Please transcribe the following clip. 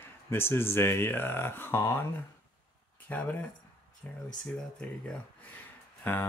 This is a HAUNN cabinet. Can't really see that. There you go.